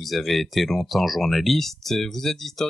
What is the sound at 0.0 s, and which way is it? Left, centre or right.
Speech, centre.